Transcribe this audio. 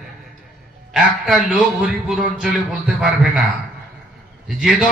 একটা লোক হরিপুর অঞ্চলে বলতে পারবে না যে।